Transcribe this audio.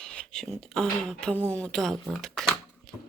Şimdi pamuğumu da almadık.